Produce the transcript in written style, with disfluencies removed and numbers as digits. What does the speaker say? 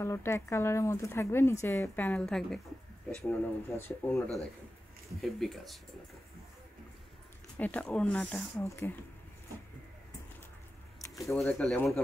কালারটা এক কালারের মধ্যে থাকবে, নিচে প্যানেল থাকবে। কাশ্মীর ওড়নার মধ্যে আছে। ওড়নাটা দেখেন, হেভি কাজ ওড়নাটা। এটা ওড়নাটা, ওকে। এটার মধ্যে একটা লেমন।